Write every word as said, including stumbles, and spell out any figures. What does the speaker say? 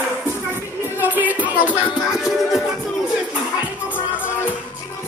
If I get a little bit, I'ma rap my children with my music. I ain't gonna cry about it.